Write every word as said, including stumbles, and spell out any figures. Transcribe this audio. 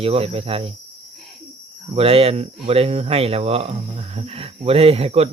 อยู่บ่ไปไทย บ่ได้อันบ่ได้ฮื้อให้แล้วบ่ บ่ได้กด